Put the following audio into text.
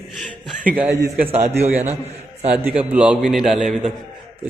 Guys इसका शादी हो गया ना, शादी का ब्लॉग भी नहीं डाले अभी तक। तो।